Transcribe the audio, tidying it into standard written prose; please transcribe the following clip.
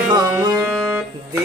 हम।